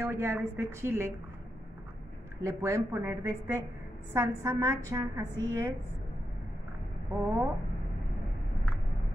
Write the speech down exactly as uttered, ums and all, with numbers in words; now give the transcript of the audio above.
Ya de este chile le pueden poner de este salsa macha, así es, o.